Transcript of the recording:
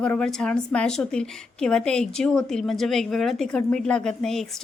बरोबर छान स्मॅश होतील किंवा ते एकजीव होतील, म्हणजे वेगवेगळं तिखट मीठ लागत नाही. एक्स्ट्रा.